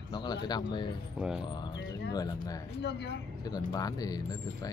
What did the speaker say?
Nó là cái đam mê của người làm nghề. Chứ còn bán thì nó thực ra.